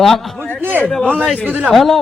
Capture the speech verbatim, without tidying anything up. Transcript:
Molla school দিলাম।